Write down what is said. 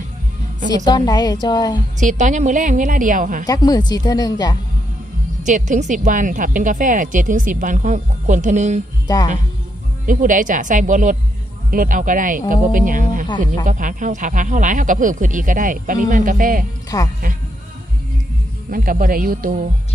ฉีดตอนใดเอ้ยจอย ฉีดตอนยามมื้อแลงเวลาเดียวค่ะ จักมื้อฉีดเทื่อหนึ่งจ้ะ 7 ถึง 10 วัน ถ้าเป็นกาแฟน่ะ 7 ถึง 10 วันของคนเทื่อนึง จ้ะ ค่ะ หรือผู้ใดจะใส่บัวลด ลดเอาก็ได้ ก็บ่เป็นหยังค่ะ ขึ้นอยู่กับผักเฮา ถ้าผักเฮาหลายเฮาก็เพิ่มขึ้นอีกก็ได้ ปริมาณกาแฟ ค่ะ นะ มันก็บ่ได้อยู่โต